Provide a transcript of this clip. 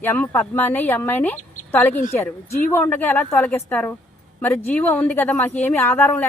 ఎం పద్మ అనే ఈ అమ్మాయిని తొలగించారు. జీవో ఉండగా ఎలా తొలగిస్తారు? మరి జీవో ఉంది కదా, మాకు ఏమి ఆధారం.